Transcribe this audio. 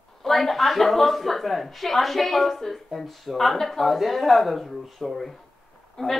Like I'm the closest. French. I'm the closest. And so I'm the closest. I didn't have those rules. Sorry.